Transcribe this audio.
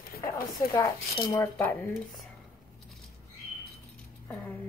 I also got some more buttons.